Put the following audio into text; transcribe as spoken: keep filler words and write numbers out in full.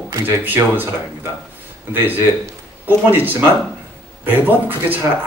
굉장히 귀여운 사람입니다. 근데 이제 꿈은 있지만 매번 그게 잘.